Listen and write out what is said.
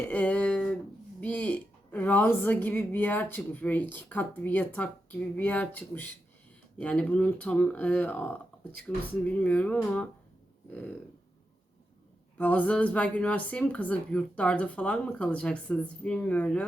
Bir ranza gibi bir yer çıkmış. Böyle iki katlı bir yatak gibi bir yer çıkmış. Yani bunun tam açıklamasını bilmiyorum ama bazılarınız belki üniversiteye mi kazanıp yurtlarda falan mı kalacaksınız bilmiyorum.